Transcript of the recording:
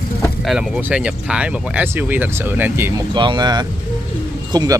Đây là một con xe nhập Thái, một con SUV thật sự nè anh chị, một con khung gầm.